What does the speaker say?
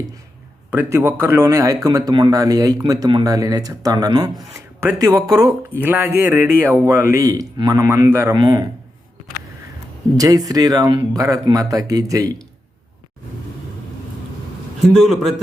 ప్రతి ఒక్కరిలోనే ఐకమత్యం ఉండాలి, ఐకమత్యం ఉండాలి అనే చెప్తా ఉన్నాను. ప్రతి ఒక్కరూ ఇలాగే రెడీ అవ్వాలి మనమందరము. జై శ్రీరామ్, భారత్ మాతాకి జై. హిందువులు ప్రతి